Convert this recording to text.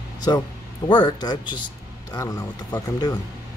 So, it worked. I don't know what the fuck I'm doing.